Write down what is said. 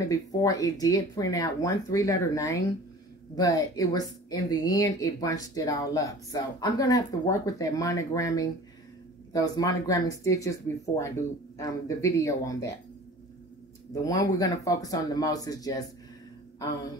Before, it did print out 1 3-letter name, but it was in the end, it bunched it all up. So I'm going to have to work with that monogramming, those monogramming stitches before I do the video on that. The one we're going to focus on the most is just